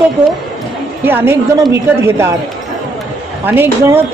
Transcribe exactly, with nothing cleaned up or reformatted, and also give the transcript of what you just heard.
पुस्तकं ही अनेक जणं विकत घेतात, अनेक जणं.